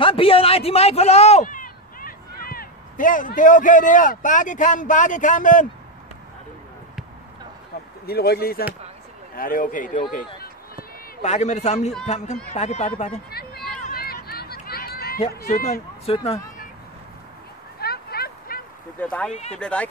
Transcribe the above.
Kom, piger, nej, de må ikke få lov! Det er okay, det her. Bakkekampen, bakkekampen. Kom, lille ryg, Lisa. Ja, det er okay, det er okay. Bakke med det samme. Kampen, kom. Bakke, bakke, bakke. Her, 17'er, 17'er. Det bliver dig, det bliver dig.